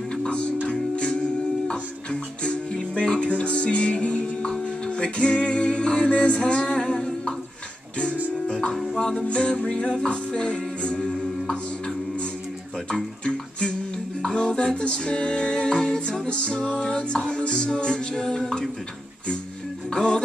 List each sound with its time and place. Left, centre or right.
0.1 s music: left
6.8 s humming: centre
8.5 s music: left
8.9 s music: centre
9.2 s music: left
13.2 s music: left
18.1 s music: centre
19.9 s music: centre